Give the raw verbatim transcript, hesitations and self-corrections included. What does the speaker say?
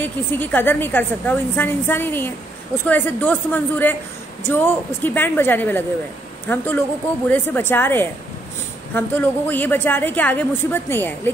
किसी की कदर नहीं कर सकता, वो इंसान इंसान ही नहीं है। उसको ऐसे दोस्त मंजूर है जो उसकी बैंड बजाने में लगे हुए हैं। हम तो लोगों को बुरे से बचा रहे हैं, हम तो लोगों को ये बचा रहे हैं कि आगे मुसीबत नहीं आए।